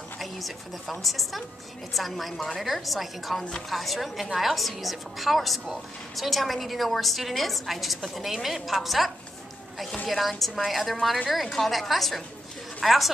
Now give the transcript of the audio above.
I use it for the phone system. It's on my monitor so I can call into the classroom, and I also use it for PowerSchool. So anytime I need to know where a student is, I just put the name in, it pops up. I can get onto my other monitor and call that classroom. I also